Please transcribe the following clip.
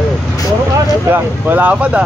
Puro kanan. Yeah, wala pa da.